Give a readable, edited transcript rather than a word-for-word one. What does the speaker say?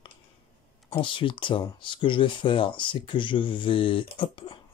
Ensuite, ce que je vais faire, c'est que je vais, hop,